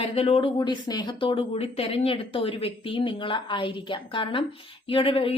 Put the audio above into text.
കരുതലോടുകൂടി സ്നേഹത്തോടുകൂടി തെരഞ്ഞെടുത്ത ഒരു വ്യക്തിയും നിങ്ങൾ ആയിരിക്കാം. കാരണം ഈ